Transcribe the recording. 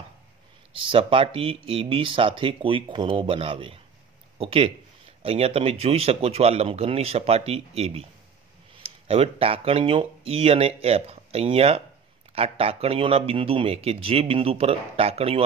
સપાટી એબી સાથે કોઈ ખૂણો બનાવે. ઓકે, અહીંયા તમે જોઈ શકો છો આ લંબઘનની સપાટી એબી. હવે ટાંકણીઓ ઈ અને એફ, અહીંયા આ ટાંકણીઓના બિંદુ મેં કે જે બિંદુ પર ટાંકણીઓ.